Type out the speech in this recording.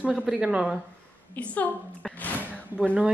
Uma rapariga nova. E sou. Boa noite.